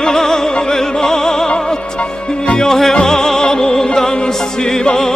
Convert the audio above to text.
Laulelmat ja he aamun tanssivat.